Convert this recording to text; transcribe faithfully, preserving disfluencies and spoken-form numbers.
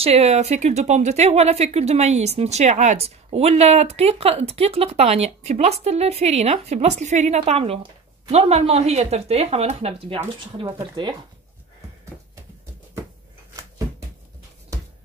Fécule de pomme de terre ولا fécule de maïs نشا عادي ولا دقيق دقيق القطانيه في بلاصة الفرينة، في بلاصة الفرينة تعملوها. Normalement هي ترتاح، اما نحنا بالطبيعة مش باش نخليوها ترتاح.